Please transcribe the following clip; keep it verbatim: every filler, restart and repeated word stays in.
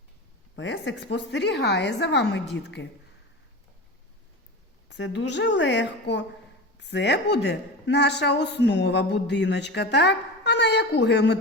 Песик спостерігає за вами, дітки. Це дуже легко. Це буде наша основа будиночка, так? А на яку геометричну